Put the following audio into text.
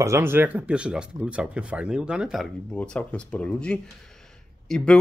Uważam, że jak na pierwszy raz to były całkiem fajne i udane targi. Było całkiem sporo ludzi i był.